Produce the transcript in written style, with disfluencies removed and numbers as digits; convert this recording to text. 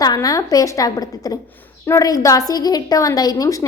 ತಾನ ಪೇಸ್ಟ್ ಆಗಿಬಿಡ್ತೈತೆ ರೀ. ನೋಡಿರಿ, ಈಗ ದೋಸೆಗೆ ಹಿಟ್ಟು ಒಂದು 5 ನಿಮಿಷ.